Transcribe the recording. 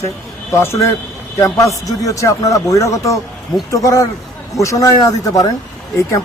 তো আসলে ক্যাম্পাস যদি হচ্ছে আপনারা বহিরাগত মুক্ত করার ঘোষণাই না দিতে পারেন, এই ক্যাম্পাস।